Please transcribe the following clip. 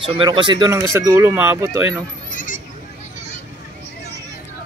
So meron kasi doon hanggang sa dulo, maabot oh, ayun oh.